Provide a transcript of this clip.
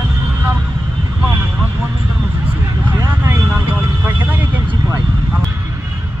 نَلکہٕ مامہٕ یِوان 2 مِنٹَن منٛز یِم سیوٚد۔ کیٛاہ نہ یہِ نَلکہٕ، تۄہہِ چھےٚ نا ییٚتہِ کٔمۍ پَے؟